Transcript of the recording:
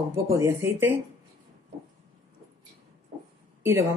Un poco de aceite y lo vamos.